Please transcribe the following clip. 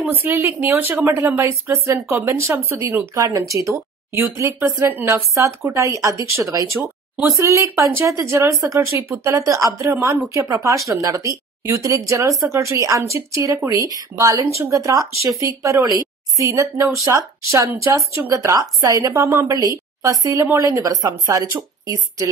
മുസ്ലിം league നിയോജക മണ്ഡലം vice president കൊമ്പൻ ഷംസുദ്ദീൻ ഉദ്ഘാടനം ചെയ്തു. Youth league president Nafsad കൂട്ടായി അധ്യക്ഷത വഹിച്ചു. മുസ്ലിം league panchayat general secretary Puthalath Abdurahman മുഖ്യപ്രഭാഷണം നടത്തി. Youth league general secretary Amjith Cheerakuzhi, Balan Chungathara, Shefeeq Paroli, Seenath Noushad, Shamjas Chungathara, Sainaba Mampally, Faseelamol എന്നിവർ സംസാരിച്ചു. ഈസ്റ്റ്.